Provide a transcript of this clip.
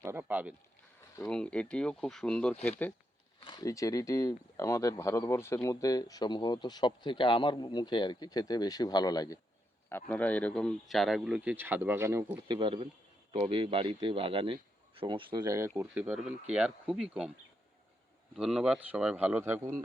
আপনারা পাবেন। এবং এটিও খুব সুন্দর খেতে। এই চেরিটি আমাদের ভারতবর্ষের মধ্যে সম্ভবত সবথেকে আমার মুখে আর কি খেতে বেশি ভালো লাগে। আপনারা এরকম চারাগুলোকে ছাদ বাগানেও করতে পারবেন, টবে, বাড়িতে, বাগানে, সমস্ত জায়গায় করতে পারবেন। কেয়ার খুবই কম। ধন্যবাদ, সবাই ভালো থাকুন।